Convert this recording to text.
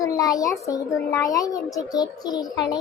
செய்துள்ளாயா செய்துள்ளாயா என்று கேட்கிறீர்களே.